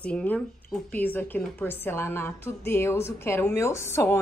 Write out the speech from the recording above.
O piso aqui no porcelanato Deus, o que era o meu sonho.